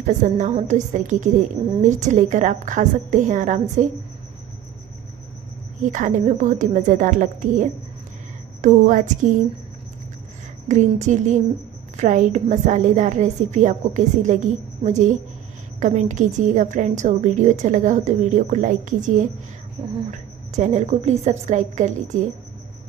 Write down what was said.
पसंद ना हो तो इस तरीके की मिर्च लेकर आप खा सकते हैं आराम से। ये खाने में बहुत ही मज़ेदार लगती है। तो आज की green chilli fried मसालेदार रेसिपी आपको कैसी लगी मुझे कमेंट कीजिएगा फ्रेंड्स, और वीडियो अच्छा लगा हो तो वीडियो को लाइक कीजिए और चैनल को प्लीज़ सब्सक्राइब कर लीजिए।